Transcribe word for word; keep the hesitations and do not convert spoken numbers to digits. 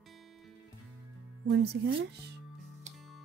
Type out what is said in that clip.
Whimsicash.